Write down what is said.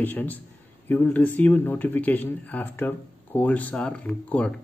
You will receive a notification after calls are recorded.